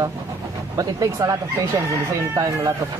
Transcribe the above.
But it takes a lot of patience and at the same time a lot of